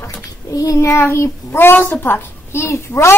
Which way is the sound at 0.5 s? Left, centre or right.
Left.